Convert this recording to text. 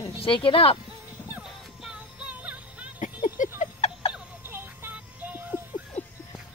Shake it up.